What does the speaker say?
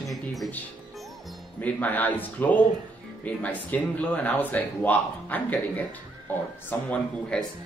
Which made my eyes glow, made my skin glow, and I was like, wow, I'm getting it. Or someone who has